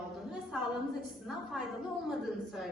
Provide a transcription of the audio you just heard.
Olduğunu ve sağlığımız açısından faydalı olmadığını söylüyor.